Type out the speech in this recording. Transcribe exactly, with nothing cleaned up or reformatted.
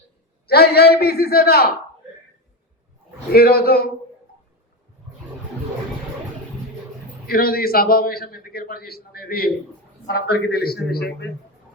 జై జై బీసీ సేన. ఈరోజు ఈరోజు ఈ సమావేశం ఎందుకు ఏర్పాటు చేసింది అనేది మనందరికీ తెలిసిన విషయమే.